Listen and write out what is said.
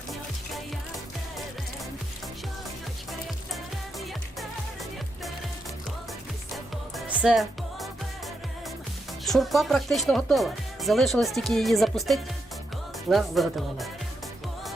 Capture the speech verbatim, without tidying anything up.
Все. Шурпа практично готова. Залишилось тільки її запустити на виготовлення.